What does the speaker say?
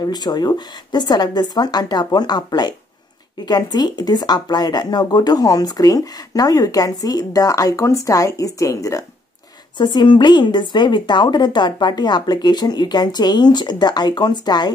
I will show you. Just select this one and tap on apply. You can see it is applied. Now go to home screen. Now you can see the icon style is changed. So simply in this way, without a third party application, you can change the icon style.